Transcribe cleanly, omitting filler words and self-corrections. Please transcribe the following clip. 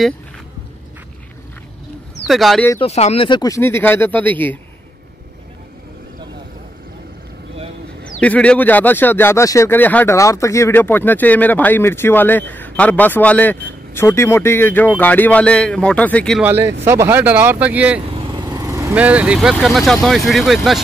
तो गाड़ी आई तो सामने से कुछ नहीं दिखाई देता। देखिए इस वीडियो को ज़्यादा से ज़्यादा शेयर करिए, हर ड्राइवर तक ये वीडियो पहुंचना चाहिए। मेरे भाई मिर्ची वाले, हर बस वाले, छोटी मोटी जो गाड़ी वाले, मोटरसाइकिल वाले, सब हर ड्राइवर तक ये मैं रिक्वेस्ट करना चाहता हूँ इस वीडियो को इतना।